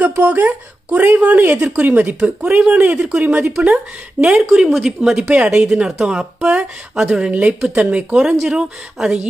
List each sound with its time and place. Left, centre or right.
0.0 s speech: right